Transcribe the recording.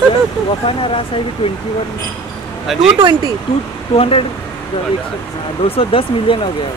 वफाना रास है 21। 220। 200, 210 मिलियन हो गया।